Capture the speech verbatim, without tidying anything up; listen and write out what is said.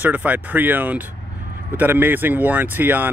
Certified pre-owned with that amazing warranty on.